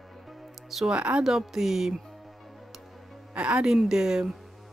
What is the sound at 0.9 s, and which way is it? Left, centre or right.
Speech, right.